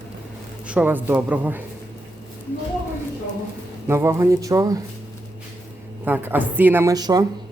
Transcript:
Що у вас доброго? Нового нічого. Нового нічого? Так, а з цінами що?